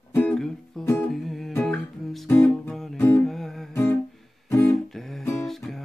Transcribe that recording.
Good for him, he best go run and hide. Daddy's got.